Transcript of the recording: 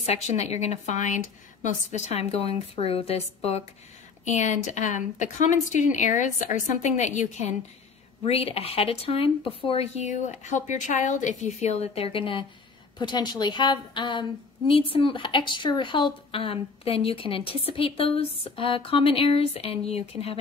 Section that you're going to find most of the time going through this book. And the common student errors are something that you can read ahead of time before you help your child if you feel that they're going to potentially have need some extra help, then you can anticipate those common errors and you can have